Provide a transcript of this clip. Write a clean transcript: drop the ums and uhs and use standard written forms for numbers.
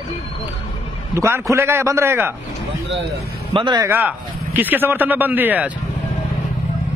दुकान खुलेगा या बंद रहेगा? बंद रहेगा। किसके समर्थन में बंदी है आज?